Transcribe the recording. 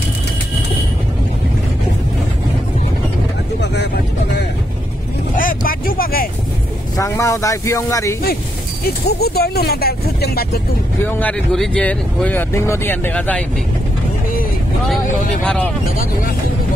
Bajju bage. Changma hodai piyong gari. Ikku ku doilu na da, sucheng bajjottun. Piyong gari guri jer, oi Ding nodi an dega jai indi. Ding nodi parot.